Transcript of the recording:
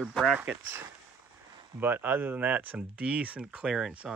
Brackets, but other than that, some decent clearance on.